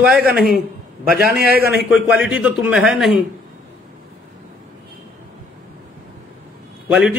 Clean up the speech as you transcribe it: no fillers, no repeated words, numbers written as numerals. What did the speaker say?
आएगा नहीं, बजाने आएगा नहीं, कोई क्वालिटी तो तुम में है नहीं। क्वालिटी।